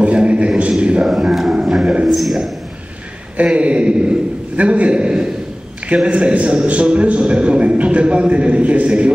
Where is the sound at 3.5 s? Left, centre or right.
Right.